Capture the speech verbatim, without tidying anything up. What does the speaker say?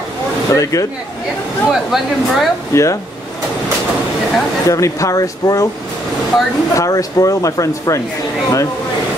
Are they good? Yeah. What, London broil? Yeah. Yeah. Do you have any Paris broil? Pardon? Paris broil? My friend's French. No?